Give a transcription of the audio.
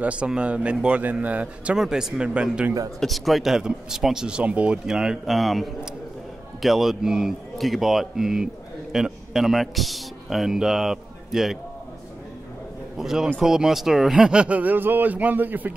Some mainboard and thermal paste membrane doing that. It's great to have the sponsors on board, you know, Gallard and Gigabyte and Enermax and yeah, what was the other one? Cooler Master. There was always one that you forget.